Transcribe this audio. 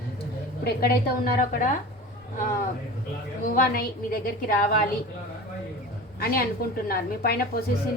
ఇప్పుడు ఎక్కడైతే ఉన్నారో అక్కడ మూవ్ ఆన్ అయ్యి మీ దగ్గరికి రావాలి అని అనుకుంటున్నారు. మీ పైన.